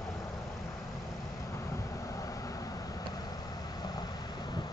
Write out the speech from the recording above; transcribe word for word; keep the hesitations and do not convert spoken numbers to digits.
(no speech)